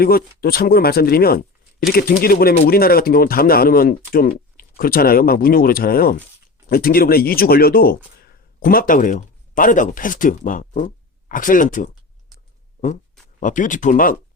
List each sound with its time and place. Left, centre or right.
0.0 s speech: left
13.4 s speech: left